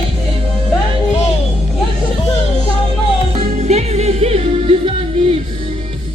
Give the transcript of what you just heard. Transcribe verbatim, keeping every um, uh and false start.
Ben yaşasın şanlı devletim düzenleyip.